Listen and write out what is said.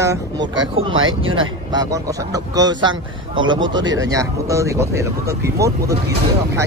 Một cái khung máy như này, bà con có sẵn động cơ xăng hoặc là motor điện ở nhà. Motor thì có thể là motor ký mốt, motor ký rưỡi hoặc 2.